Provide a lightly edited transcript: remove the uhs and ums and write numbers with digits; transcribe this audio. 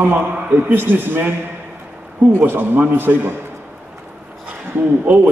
A businessman who was a money saver, who always